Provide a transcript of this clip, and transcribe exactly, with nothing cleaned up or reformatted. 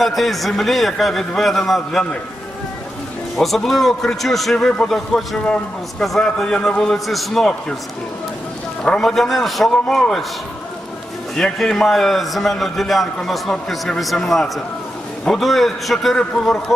На тій землі, яка відведена для них. Особливо кричущий випадок, хочу вам сказати, є на вулиці Снопківській. Громадянин Шоломович, який має земельну ділянку на Снопківській вісімнадцять, будує чотириповерховий.